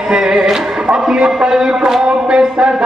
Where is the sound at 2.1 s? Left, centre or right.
Right.